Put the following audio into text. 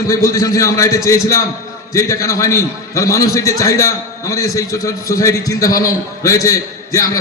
বলতেছিলাম যে আমরা এটা চেয়েছিলাম যে এটা কেন হয়নি, তাহলে মানুষের যে চাহিদা, আমাদের সেই সোসাইটির চিন্তা ভাবনা রয়েছে যে আমরা।